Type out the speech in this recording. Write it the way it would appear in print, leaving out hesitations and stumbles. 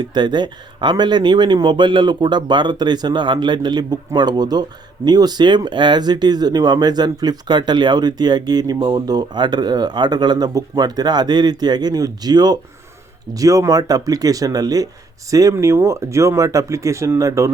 ಸಿಗ್ತಾ ಇದೆ. ಆಮೇಲೆ ನೀವೇ ನಿಮ್ಮ ಮೊಬೈಲ್ನಲ್ಲೂ ಕೂಡ ಭಾರತ್ ರೈಸನ್ನು ಆನ್ಲೈನ್ನಲ್ಲಿ ಬುಕ್ ಮಾಡ್ಬೋದು. ನೀವು same as it is ನೀವು ಅಮೆಝಾನ್, ಫ್ಲಿಪ್ಕಾರ್ಟಲ್ಲಿ ಯಾವ ರೀತಿಯಾಗಿ ನಿಮ್ಮ ಒಂದು ಆರ್ಡರ್ಗಳನ್ನು ಬುಕ್ ಮಾಡ್ತೀರಾ, ಅದೇ ರೀತಿಯಾಗಿ ನೀವು ಜಿಯೋ ಮಾರ್ಟ್ ಅಪ್ಲಿಕೇಶನ್ನಲ್ಲಿ ಸೇಮ್ ನೀವು ಜಿಯೋ ಮಾರ್ಟ್ ಅಪ್ಲಿಕೇಶನ್ನ ಡೌನ್ಲೋಡ್.